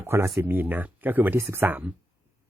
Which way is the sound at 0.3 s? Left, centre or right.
Right.